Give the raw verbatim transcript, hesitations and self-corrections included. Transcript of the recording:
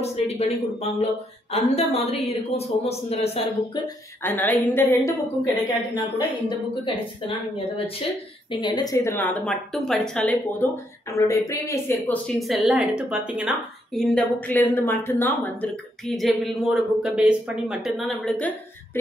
Ready பண்ணி கொடுப்பாங்களோ அந்த மாதிரி இருக்கும் சோமசுந்தர சார் புக்கு. அதனால இந்த ரெண்டு புக்கும் கிடைக்காட்டினா கூட இந்த புக்கு கிடைச்சதுன்னா நீங்கள் அதை வச்சு நீங்கள் என்ன செய்திடலாம், அதை மட்டும் படித்தாலே போதும். நம்மளுடைய previous year questions எல்லாம் எடுத்து பார்த்தீங்கன்னா இந்த புக்கிலேருந்து மட்டும்தான் வந்திருக்கு. டிஜே வில்மோர் புக்கை பேஸ் பண்ணி மட்டும்தான் நம்மளுக்கு.